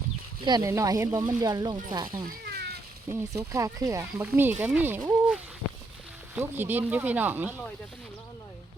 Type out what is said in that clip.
เครือหน่อยๆเห็นบ่มันย้อนลงสระทาง นี่สุกค่าเครือบักหมี่ก็มีอู้ จุกขี้ดินอยู่พี่น้องนี่ อร่อยแต่ขนุนแล้วอร่อย